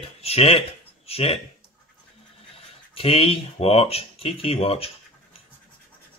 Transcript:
Shape, shape. Key, watch, key, key, watch.